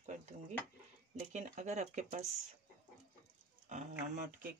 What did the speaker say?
कर दूंगी। लेकिन अगर आपके पास मटके।